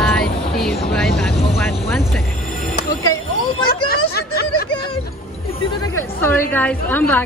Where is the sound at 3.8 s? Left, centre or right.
Left.